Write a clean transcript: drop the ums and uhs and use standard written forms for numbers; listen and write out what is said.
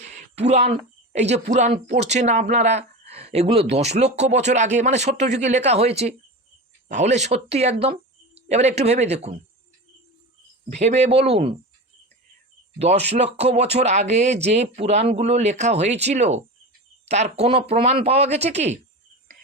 পুরাণ, এই যে পুরাণ পড়ছেন আপনারা, এগুলো 10 লক্ষ বছর আগে মানে সত্যযুগে লেখা হয়েছে, তাহলে সত্যি একদম। এবার একটু ভেবে দেখুন, ভেবে বলুন, 10 লক্ষ বছর আগে যে পুরাণগুলো লেখা হয়েছিল তার কোনো প্রমাণ পাওয়া গেছে কি?